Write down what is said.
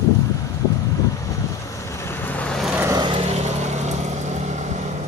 (no speech)